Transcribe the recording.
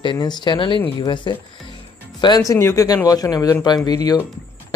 Tennis Channel in USA. Fans in UK can watch on Amazon Prime Video.